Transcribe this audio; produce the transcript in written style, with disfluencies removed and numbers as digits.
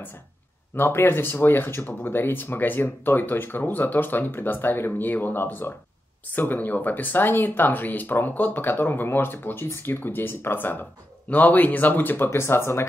Ну а прежде всего я хочу поблагодарить магазин toy.ru за то, что они предоставили мне его на обзор. Ссылка на него в описании, там же есть промокод, по которому вы можете получить скидку 10%. Ну а вы не забудьте подписаться на